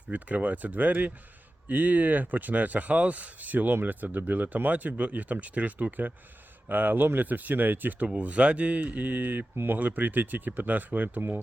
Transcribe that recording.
Відкриваються двері і починається хаос. Всі ломляться до білетоматів, бо їх там 4 штуки. Ломляться всі, навіть ті, хто був ззаді і могли прийти тільки 15 хвилин тому.